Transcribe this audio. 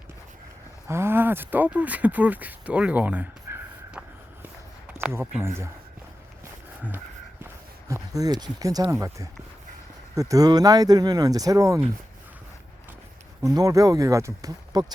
아, 저 또 불 또 올리고 오네. 집에 가쁘나, 이제. 그게 좀 괜찮은 것 같아. 그 더 나이 들면은 이제 새로운 운동을 배우기가 좀.